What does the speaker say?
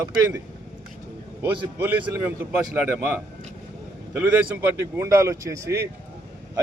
తప్పేంది? పోలీసులు మేము దుర్భాషలాడామా? తెలుగుదేశం పార్టీ గూండాలు వచ్చేసి.